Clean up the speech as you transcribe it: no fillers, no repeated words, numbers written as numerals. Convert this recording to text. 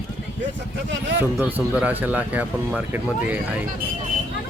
सुंदर सुंदर अशा लाख्या आपण मार्केटमध्ये आहे.